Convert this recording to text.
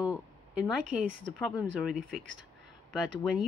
In my case, the problem is already fixed, but when